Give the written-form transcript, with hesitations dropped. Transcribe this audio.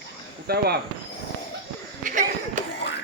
कुठं आहे वाघ?